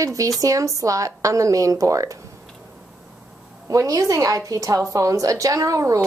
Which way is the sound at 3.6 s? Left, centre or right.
Right.